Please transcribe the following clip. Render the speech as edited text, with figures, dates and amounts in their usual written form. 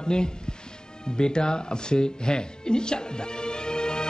अपने बेटा अब से हैं। इंशाअल्लाह।